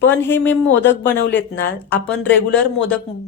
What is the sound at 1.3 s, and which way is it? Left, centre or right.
Speech, left.